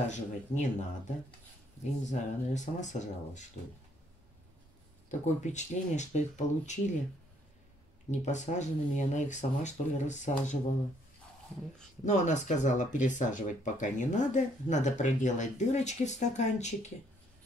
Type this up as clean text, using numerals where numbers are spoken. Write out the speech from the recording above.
Пересаживать не надо. Я не знаю, она ее сама сажала, что ли? Такое впечатление, что их получили не посаженными, и она их сама, что ли, рассаживала. Но она сказала, пересаживать пока не надо. Надо проделать дырочки в стаканчике.